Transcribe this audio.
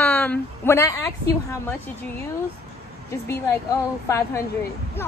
When I ask you how much did you use, just be like, oh, 500.